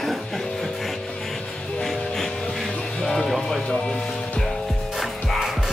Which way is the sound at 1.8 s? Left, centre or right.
Centre.